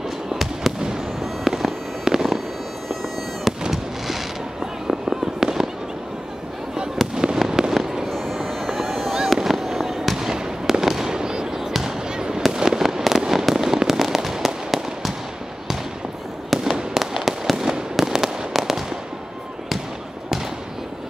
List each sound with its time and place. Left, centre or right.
0.3 s fireworks: centre
3.5 s fireworks: centre
4.8 s fireworks: centre
7.2 s fireworks: centre
8.1 s vehicle: centre
9.1 s fireworks: centre
16.6 s fireworks: centre